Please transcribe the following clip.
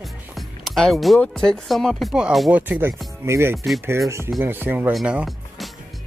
I will take some, my people. I will take like maybe like 3 pairs. You're gonna see them right now.